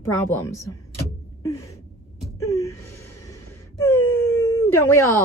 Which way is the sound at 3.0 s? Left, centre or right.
Centre.